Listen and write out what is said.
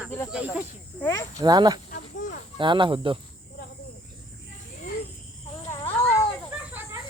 না না না না, হদ্দ।